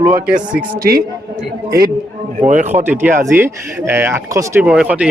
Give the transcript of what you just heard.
লোৱাকে 68 বয়সত এতিয়া আজি 68 বয়সত।